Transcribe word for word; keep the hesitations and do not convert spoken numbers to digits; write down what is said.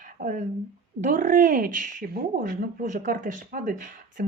Е, До речі, боже, ну боже, карти ж падають. Це.